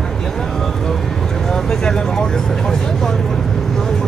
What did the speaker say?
Bây giờ là một tiếng tôi.